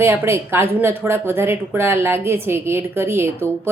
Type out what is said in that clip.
હવે આપણે કાજુના થોડાક વધારે ટુકડા લાગે છે કે એડ કરીએ તો ઉપર.